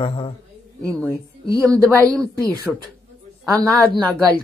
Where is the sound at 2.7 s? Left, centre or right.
Centre.